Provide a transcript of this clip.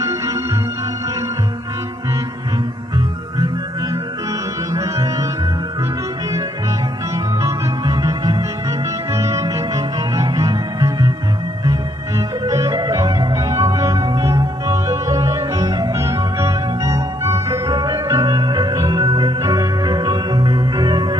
(no speech)